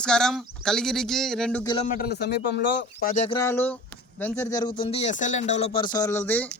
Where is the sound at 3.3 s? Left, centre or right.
Centre.